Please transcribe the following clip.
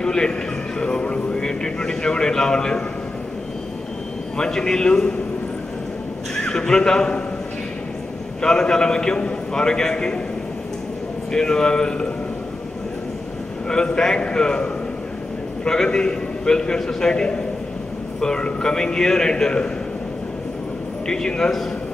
Too late. So అప్పుడు ఏ treatment ఇచ్చినా కూడా ఏం లాభం లేదు. మంచి నీళ్ళు, శుభ్రత చాలా చాలా ముఖ్యం ఆరోగ్యానికి. నేను I will thank Pragathi Welfare Society for coming here and teaching us.